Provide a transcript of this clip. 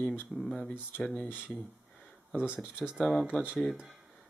Jsme víc černější. A zase, když přestávám tlačit,